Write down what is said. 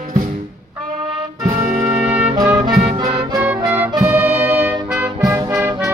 (no speech)